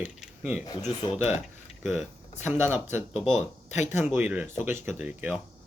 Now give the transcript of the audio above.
우주수호대 그 3단 합체 로봇 타이탄보이를 소개시켜 드릴게요.